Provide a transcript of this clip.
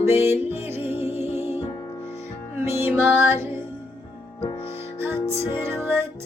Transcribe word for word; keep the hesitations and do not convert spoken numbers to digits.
Bellerin mimarı hatırladım.